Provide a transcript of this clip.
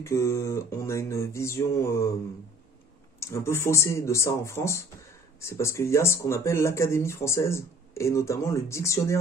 Qu'on a une vision un peu faussée de ça en France, c'est parce qu'il y a ce qu'on appelle l'Académie française et notamment le dictionnaire.